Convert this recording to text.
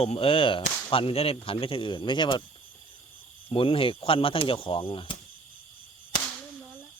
มเออควันมันจะได้หันไปทางอื่น ไม่ใช่ว่า หมุนให้ควันมาทางเจ้าของอะ เริ่มร้อนแล้ว